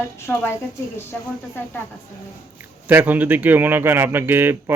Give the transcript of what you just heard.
সবাইকে চিকিৎসা করতে চাই টাকা ছাড়াই। তো এখন যদি কেউ মনে করেন আপনাকে